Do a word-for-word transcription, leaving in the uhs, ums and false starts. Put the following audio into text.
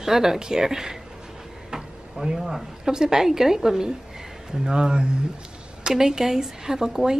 I don't care. What do you want? Come say bye. Good night with me. Good night. Good night, guys. Have a great